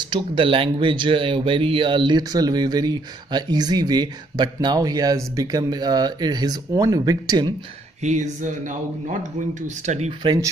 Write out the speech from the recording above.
Took the language a very literal way, very easy way, but now he has become his own victim. He is now not going to study French.